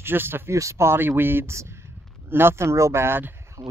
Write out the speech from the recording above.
Just a few spotty weeds, nothing real bad.